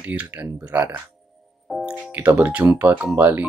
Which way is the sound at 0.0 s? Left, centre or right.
Right.